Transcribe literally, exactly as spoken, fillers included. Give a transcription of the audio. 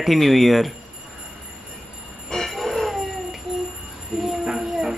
New Year.